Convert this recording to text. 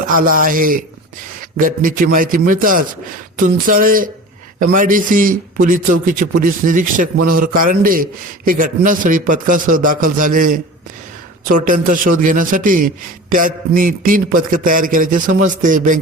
आला आहे. घटनेची माहिती मिळताच चुंचाळे MIDC police चौकीचे police निरीक्षक मनोहर कारंडे हे घटनास्थळी पथकासह दाखल झाले. चोरट्यांचा शोध घेण्यासाठी त्यांनी तीन पथके तयार केल्याचे समजते.